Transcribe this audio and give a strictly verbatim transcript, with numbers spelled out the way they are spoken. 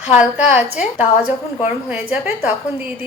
হালকা আছে তাওয়া যখন গরম হয়ে যাবে তখন দিয়ে।